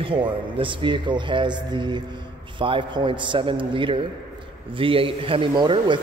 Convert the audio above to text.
Horn. This vehicle has the 5.7 liter V8 Hemi motor with